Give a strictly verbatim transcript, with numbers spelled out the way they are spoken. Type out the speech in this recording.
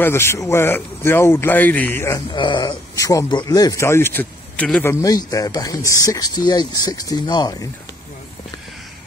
Where the, where the old lady and uh, Swanbrook lived. I used to deliver meat there back in sixty-eight, sixty-nine. Right.